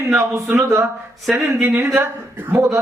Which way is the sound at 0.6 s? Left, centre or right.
Right.